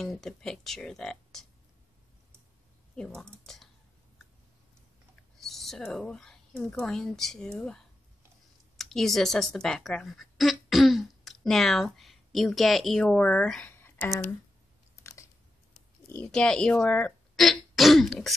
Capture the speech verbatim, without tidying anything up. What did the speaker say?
The picture that you want. So I'm going to use this as the background. Now you get your um, you get your